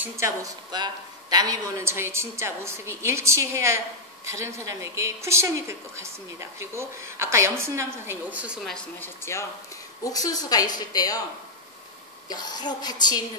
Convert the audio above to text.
진짜 모습과 남이 보는 저의 진짜 모습이 일치해야 다른 사람에게 쿠션이 될 것 같습니다. 그리고 아까 염순남 선생님 옥수수 말씀하셨지요. 옥수수가 있을 때요. 여러 밭이 있는.